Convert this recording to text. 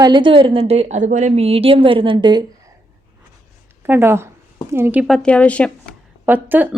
വലുത് വരുന്നുണ്ട്, അതുപോലെ മീഡിയം വരുന്നുണ്ട്. കണ്ടോ, എനിക്കിപ്പോൾ അത്യാവശ്യം 10.